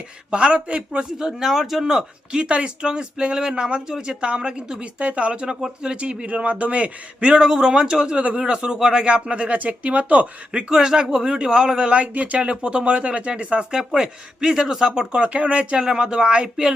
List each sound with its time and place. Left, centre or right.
0.3 s a man's voice: right
2.3 s speech: right
7.4 s a man's voice: centre
8.1 s a man's voice: right
12.1 s speech: right
12.5 s speech: right